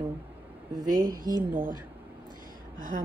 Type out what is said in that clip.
Verrinor.